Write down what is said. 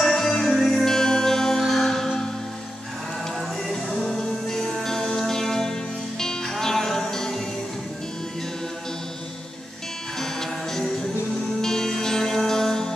Hallelujah. Hallelujah. Hallelujah.